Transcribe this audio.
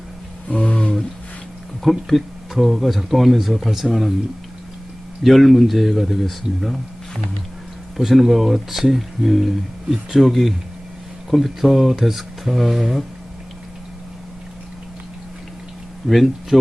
컴퓨터가 작동하면서 발생하는 열 문제가 되겠습니다. 보시는 바와 같이 이쪽이 컴퓨터 데스크탑 왼쪽.